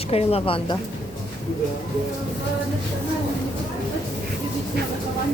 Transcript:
І лаванда.